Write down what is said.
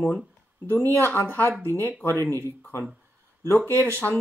মন, দুনিয়া আধার দিনে করে নিরীক্ষণ। লোকের।